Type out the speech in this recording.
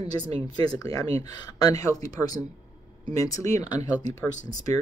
Just mean physically. I mean unhealthy person mentally, an unhealthy person spiritually.